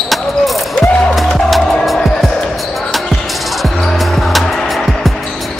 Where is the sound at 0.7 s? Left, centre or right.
Centre.